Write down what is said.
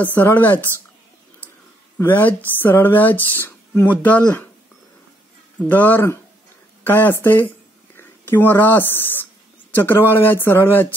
सरळ व्याज, व्याज, सरळ व्याज, मुद्दल, दर काय असते किंवा रास, चक्रवाढ व्याज, सरळ व्याज.